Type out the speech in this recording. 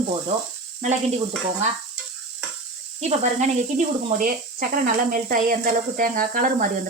போதும். நல்லா கிண்டி கொடுத்துக்கோங்க. இப்போ பாருங்கள், நீங்கள் கிண்டி கொடுக்கும் போதே சக்கரை நல்லா மெல்ட் ஆகி அந்த அளவுக்கு தேங்காய் கலர் மாதிரி வந்து.